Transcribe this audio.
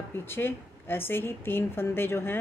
पीछे, ऐसे ही 3 फंदे जो हैं।